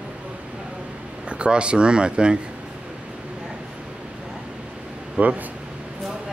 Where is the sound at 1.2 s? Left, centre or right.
Right.